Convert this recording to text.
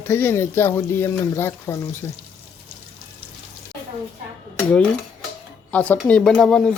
થઈ જાય ને ત્યાં સુધી એમને એમ રાખવાનું છે. જોયું, આ ચટણી બનાવવાનું.